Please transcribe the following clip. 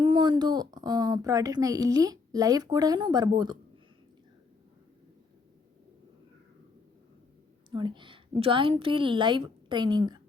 ನಿಮ್ಮ ಒಂದು ಪ್ರಾಡಕ್ಟ್ನ ಇಲ್ಲಿ ಲೈವ್ ಕೂಡ ಬರ್ಬೋದು. ನೋಡಿ, join free live training.